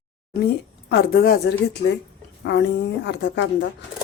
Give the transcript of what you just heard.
मी अर्ध गाजर घेतले आणि अर्धा कांदा.